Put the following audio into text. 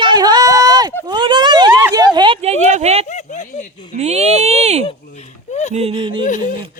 เฮ้ย โอ้ ดู อย่าเหยียบเห็ด อย่าเหยียบเห็ด นี่ นี่ นี่ นี่ นี่